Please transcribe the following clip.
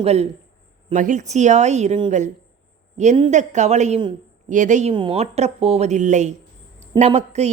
மகிழ்ச்சியாய் இருங்கள். எந்த கவலையும் எதையும் மாற்றப் போவதில்லை. நமக்கு.